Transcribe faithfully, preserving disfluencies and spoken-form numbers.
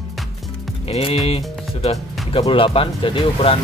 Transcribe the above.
Ini sudah tiga puluh delapan, jadi ukuran.